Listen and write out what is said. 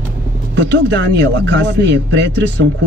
Kod tog Daniela kasnije pretresom